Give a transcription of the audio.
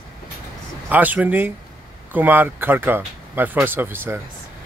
Ashwini Kumar Khadka, my first officer. Yes.